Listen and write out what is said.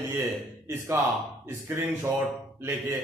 लिए इसका स्क्रीनशॉट लेके।